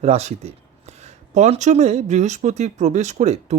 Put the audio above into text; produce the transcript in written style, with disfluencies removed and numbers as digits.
রাশিতে। পঞ্চমে বৃহস্পতির প্রবেশ করে।